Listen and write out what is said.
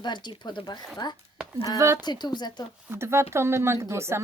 Bardziej podoba chyba. Tytuł za to. Dwa tomy Magnusa.